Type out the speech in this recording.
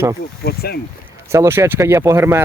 По цьому. Ця лошечка є по гермету.